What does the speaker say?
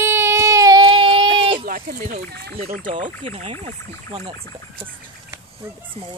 I think you'd like a little dog, you know, one that's about just a little bit smaller.